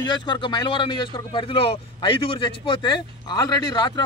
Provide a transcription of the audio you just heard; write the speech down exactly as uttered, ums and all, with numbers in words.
నియోజకవర్గ మైలవరం నియోజకవర్గ పరిధిలో ఐదుగురు చచ్చిపోతే ఆల్రెడీ రాత్రి.